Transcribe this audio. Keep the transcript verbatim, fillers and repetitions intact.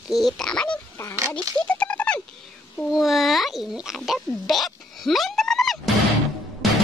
Kita amanin, taruh di situ teman-teman. Wah, ini ada Batman teman-teman.